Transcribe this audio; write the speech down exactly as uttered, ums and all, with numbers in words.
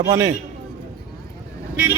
పని.